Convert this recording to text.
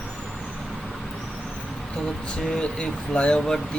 তো হচ্ছে এই ফ্লাইওভার।